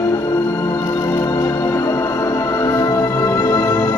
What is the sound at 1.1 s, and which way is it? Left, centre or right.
Music, left.